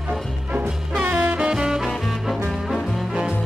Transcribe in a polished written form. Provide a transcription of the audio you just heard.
(no speech)